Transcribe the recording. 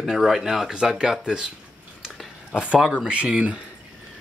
In there right now because I've got this a fogger machine.